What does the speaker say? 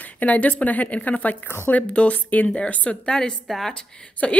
And I just went ahead and kind of like clip those in there. So that is that. So